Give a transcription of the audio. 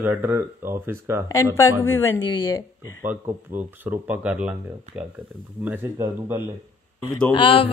Sweater office का and पग भी बनी हुई है। तो पग को सरोपा कर लांगे, अब क्या करें, तो मैसेज कर दूं पहले। अभी 2 मिनट।